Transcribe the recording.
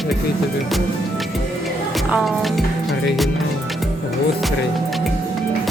Який тобі оригінал, гострий.